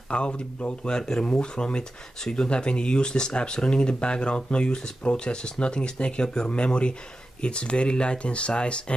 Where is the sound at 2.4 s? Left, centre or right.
Left.